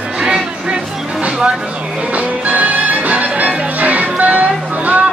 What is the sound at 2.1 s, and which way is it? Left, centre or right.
Music, right.